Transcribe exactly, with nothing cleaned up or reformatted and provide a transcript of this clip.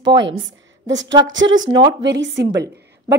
Poems, the structure is not very simple, but.